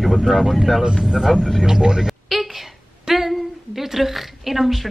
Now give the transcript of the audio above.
You for traveling Thalys and hope to see you on board again. Ik ben weer terug in Amsterdam.